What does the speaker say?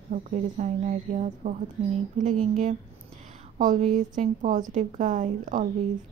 लोग के design ideas बहुत यूनिक भी लगेंगे। Always think positive guys, always.